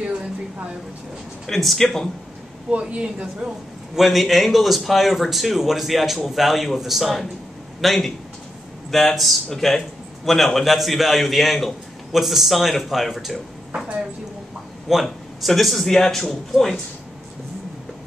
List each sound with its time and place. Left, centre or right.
1.5 s speech: centre
2.7 s a woman's voice: right
3.9 s speech: centre
15.0 s speech: centre